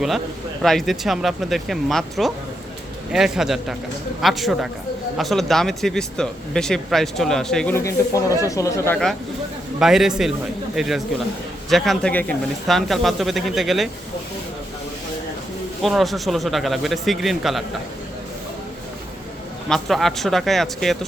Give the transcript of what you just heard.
Price দিচ্ছি আমরা আপনাদেরকে মাত্র 1000 টাকা, 800 টাকা। আসলে দামি থ্রি পিস তো বেশি প্রাইস চলে আসে। এগুলো কিন্তু 1500-1600 টাকা বাইরে সেল হয় এই ড্রেসগুলো। যেখান থেকে কিনবেন, স্থানকাল পাত্রভেদে কিনতে গেলে 1500-1600 টাকা লাগবে। এটা সি গ্রিন কালারটা মাত্র 800 টাকায় আজকে এত।